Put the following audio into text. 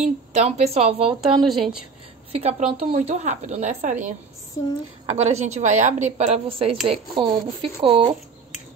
Então, pessoal, voltando, gente, fica pronto muito rápido, né, Sarinha? Sim. Agora a gente vai abrir para vocês verem como ficou.